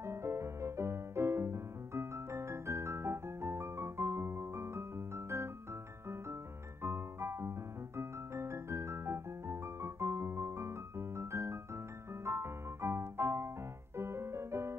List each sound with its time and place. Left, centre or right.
0.0 s music: right
6.8 s music: right